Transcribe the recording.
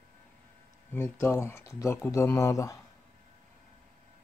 металл туда, куда надо.